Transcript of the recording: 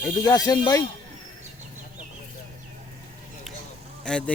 এদিকে আসেন ভাই।